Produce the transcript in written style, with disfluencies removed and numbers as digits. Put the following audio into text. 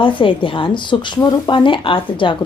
असे ध्यान सूक्ष्म रूपाने आत जागृत.